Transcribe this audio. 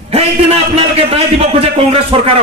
সেইদিনা আপোনালোকে দায় দিব খোজে কংগ্ৰেছ চৰকাৰক।